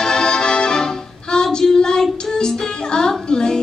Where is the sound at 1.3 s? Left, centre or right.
Centre.